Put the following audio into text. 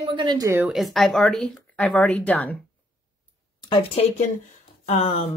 We're going to do is I've already done. I've taken